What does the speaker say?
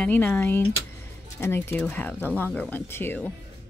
$99, and they do have the longer one too.